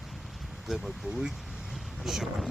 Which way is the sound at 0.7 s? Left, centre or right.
Centre.